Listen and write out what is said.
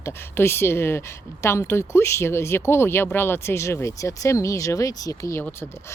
Тобто там той кущ, з якого я брала цей живець, а це мій живець, який я оце.